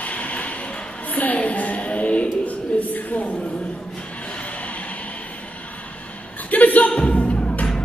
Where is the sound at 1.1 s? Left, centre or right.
Left.